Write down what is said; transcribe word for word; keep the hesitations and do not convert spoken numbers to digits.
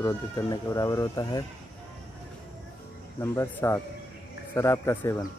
अवरोधित करने के बराबर होता है। नंबर सात, शराब का सेवन।